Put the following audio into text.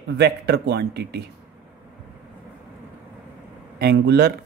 Vector quantity, angular.